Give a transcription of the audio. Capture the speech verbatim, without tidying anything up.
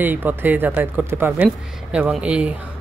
এই পথে যাতায়াত করতে পারবেন এবং এই।